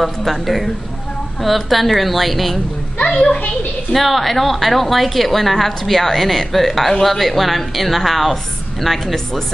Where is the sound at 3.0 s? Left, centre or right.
Left.